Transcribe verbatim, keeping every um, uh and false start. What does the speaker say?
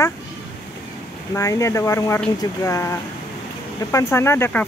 Nah, ini ada warung-warung juga. Depan sana ada kafe.